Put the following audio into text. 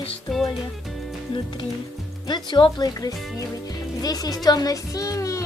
Что ли, внутри. Ну, теплый, красивый. Здесь есть темно-синий.